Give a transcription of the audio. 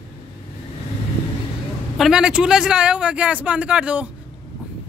और मैंने चूल्हा चलाया हुआ है, गैस बंद कर दो।